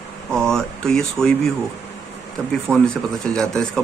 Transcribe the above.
और तो ये सोई भी हो तब भी फ़ोन से पता चल जाता है। इसका।